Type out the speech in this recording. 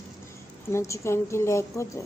Chicken की leg को।